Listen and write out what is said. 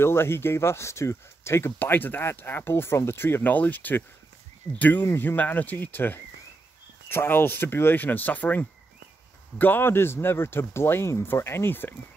That he gave us to take a bite of that apple from the tree of knowledge to doom humanity to trials, tribulation, and suffering. God is never to blame for anything.